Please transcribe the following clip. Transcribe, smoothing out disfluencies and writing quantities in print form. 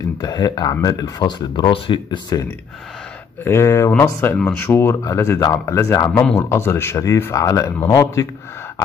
انتهاء أعمال الفصل الدراسي الثاني. ونص المنشور الذي عممه الأزهر الشريف على المناطق.